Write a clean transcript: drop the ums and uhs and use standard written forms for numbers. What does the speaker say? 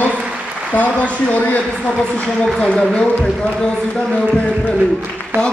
დარბაზში ორი ეპისკოპოსი შემობრძანდა, მეუფე თადეოსი და მეუფე ეფრემი.